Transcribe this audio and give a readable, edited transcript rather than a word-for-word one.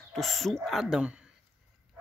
Tô suadão.